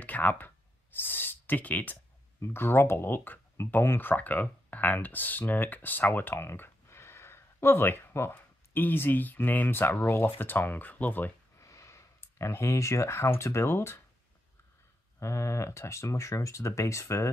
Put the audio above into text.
Cap, Stick It, Grobbuluk, Bonecracker, and Snirk Sourtongue. Lovely. Well, easy names that roll off the tongue. Lovely. And here's your how to build. Attach the mushrooms to the base first.